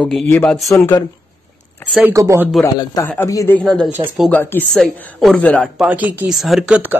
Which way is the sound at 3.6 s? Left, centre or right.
Centre.